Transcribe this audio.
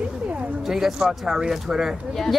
Do you guys follow Tara Reid on Twitter? Yeah.